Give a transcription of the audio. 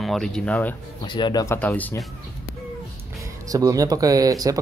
Original ya, masih ada katalisnya. Sebelumnya saya